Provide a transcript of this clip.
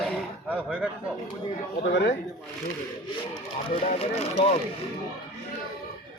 কত করে? 18 টাকা করে সব।